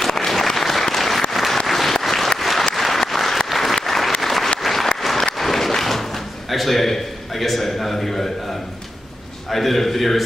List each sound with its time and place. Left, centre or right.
0.0 s applause: centre
5.1 s a sound: centre
9.5 s a man's voice: centre